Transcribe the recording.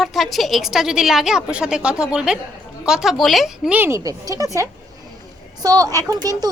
থাকছে। এক্সট্রা যদি লাগে আপুর সাথে কথা বলবেন, কথা বলে নিয়ে নেবেন, ঠিক আছে? সো এখন কিন্তু।